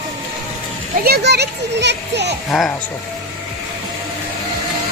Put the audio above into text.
ওই যে ঘরে চিল্লাচ্ছে। হ্যাঁ, আসো।